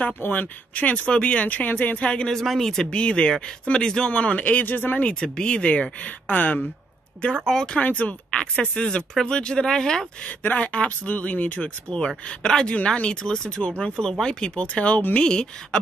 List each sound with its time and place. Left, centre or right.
0.2 s speech: left
2.0 s speech: centre
2.3 s speech: centre
4.1 s speech: left
5.0 s speech: centre; by 6.7 s left
7.4 s speech: centre
7.8 s speech: left; by 10.0 s centre
10.5 s speech: left
12.3 s speech: centre